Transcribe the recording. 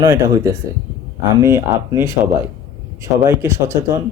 এটা হইতেছে? আমি, আপনি, সবাইকে সচেতন।